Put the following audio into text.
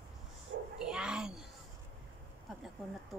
Yan. Pag ako.